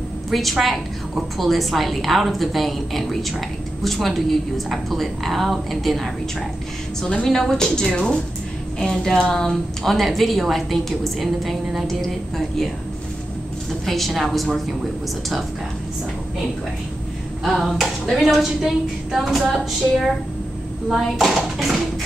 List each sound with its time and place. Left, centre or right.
0.3 s a woman's voice: centre
7.0 s a woman's voice: centre
7.2 s a woman's voice: centre
13.8 s a woman's voice: centre
17.4 s a woman's voice: centre